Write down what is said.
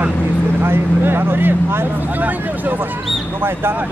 Hai, nu mai da.